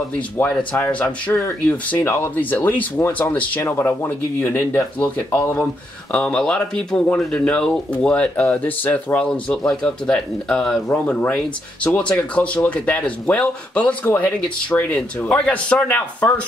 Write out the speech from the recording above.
Of these white attires. I'm sure you've seen all of these at least once on this channel, but I want to give you an in-depth look at all of them. A lot of people wanted to know what this Seth Rollins looked like up to that Roman Reigns, so we'll take a closer look at that as well, but let's go ahead and get straight into it. Alright guys, starting out first